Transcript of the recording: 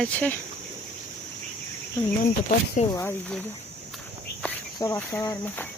છે. મન તો પરસેવો આવી ગયો છે સવાર સવારમાં.